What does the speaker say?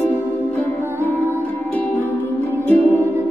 Saan ka man, maging ngayon.